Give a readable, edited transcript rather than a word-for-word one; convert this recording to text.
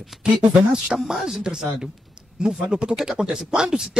Que o Venâncio está mais interessado no valor, porque o que é que acontece? Quando se tem